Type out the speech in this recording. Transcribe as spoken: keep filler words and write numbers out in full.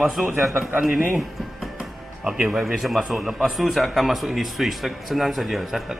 Masuk, saya tekan ini. Okey, vibration masuk. Lepas tu saya akan masuk ini switch. Senang saja. Saya tekan.